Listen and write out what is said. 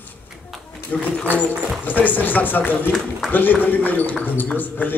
यो गीतको जसरी शीर्षक छ गल्ली, गल्ली गल्लीमा यो गीत घुम्दियोस्, गल्ली।